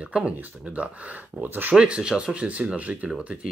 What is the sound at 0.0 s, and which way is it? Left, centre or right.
Speech, right.